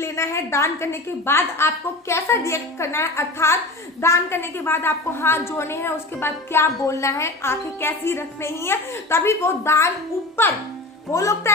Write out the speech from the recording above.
लेना है, दान करने के बाद आपको कैसा रिएक्ट करना है, अर्थात दान करने के बाद आपको हाथ जोड़ने हैं, उसके बाद क्या बोलना है, आंखें कैसी रखनी है, तभी वो दान ऊपर गोलोक।